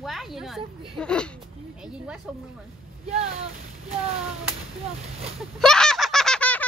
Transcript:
Quá gì rồi. Mẹ Vinh quá sung luôn rồi. Vô, vô, vô.